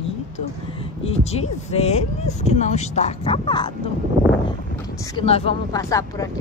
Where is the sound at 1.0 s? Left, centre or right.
Centre.